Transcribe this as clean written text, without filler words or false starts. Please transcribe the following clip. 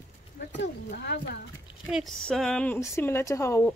What's a lava? It's similar to how